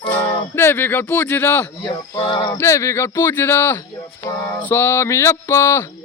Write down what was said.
ദേവികൾ പൂജിത, ദേവികൾ പൂജിത സ്വാമിയപ്പ.